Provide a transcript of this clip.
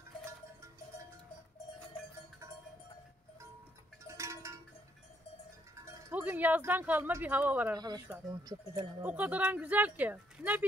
Bugün yazdan kalma bir hava var arkadaşlar. Oh, çok güzel hava. O kadar güzel ki. Ne bir